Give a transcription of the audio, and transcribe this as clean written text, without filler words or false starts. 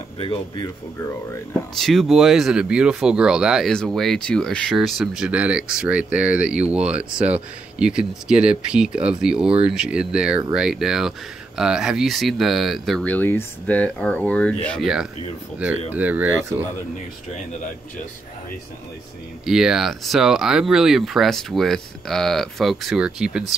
Big old beautiful girl right now. Two boys and a beautiful girl. That is a way to assure some genetics right there that you want. So you can get a peek of the orange in there right now. Have you seen the Really that are orange? Yeah, they're beautiful too. They're very cool. That's another new strain that I've just recently seen. Yeah, so I'm really impressed with folks who are keeping